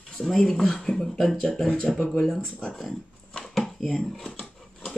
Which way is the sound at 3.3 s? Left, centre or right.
Centre.